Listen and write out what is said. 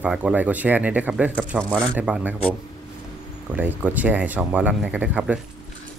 ฝากกดไลค์กดแชร์ในด้วยครับเด้อกับช่องบาลันไทยบ้านนะครับผม กดไลค์กดแชร์ให้ช่องบาลันนะครับเด้อครับเด้อ